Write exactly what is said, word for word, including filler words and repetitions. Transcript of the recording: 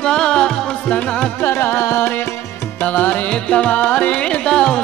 उस्तना करारे तवारे तवारे दा।